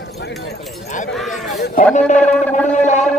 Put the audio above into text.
12వ round 3600.